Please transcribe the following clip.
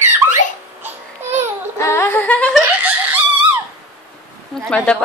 Madapa.